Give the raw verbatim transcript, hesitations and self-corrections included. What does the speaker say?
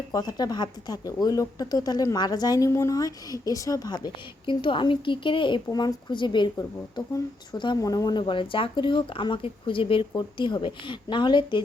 কথাটা ভাবতে থাকে, ওই লোকটা তো তাহলে মারা যায়নি মনে হয়, এসব ভাবে। কিন্তু আমি কী করে এই প্রমাণ খুঁজে বের করব। তখন সুধা মনে মনে বলে, যা করে হোক আমাকে খুঁজে বের করতেই হবে, না হলে।